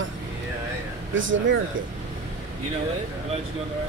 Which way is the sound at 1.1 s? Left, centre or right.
Right.